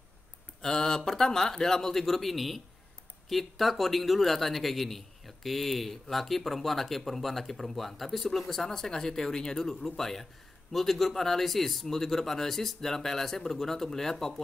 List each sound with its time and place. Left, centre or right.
0.6 s speech: centre